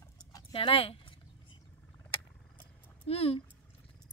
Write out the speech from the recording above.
Nhà này.